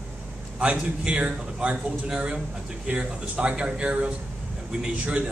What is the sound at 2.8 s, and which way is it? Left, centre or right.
Speech, right.